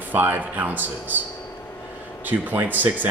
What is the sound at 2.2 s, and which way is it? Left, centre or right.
Speech, right.